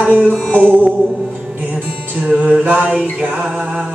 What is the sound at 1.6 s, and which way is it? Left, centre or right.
Music, right.